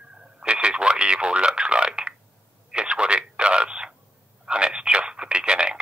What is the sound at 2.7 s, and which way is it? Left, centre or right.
Telephone, centre.